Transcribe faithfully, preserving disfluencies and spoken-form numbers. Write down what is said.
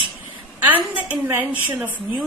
And the invention of new